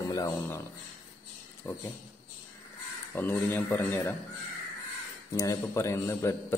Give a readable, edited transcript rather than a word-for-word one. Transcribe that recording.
ആവുന്നതാണ്. ഓക്കെ, ഒന്നുകൂടി ഞാൻ പറഞ്ഞുതരാം. ഞാനിപ്പോൾ പറയുന്നത് ബ്ലഡ്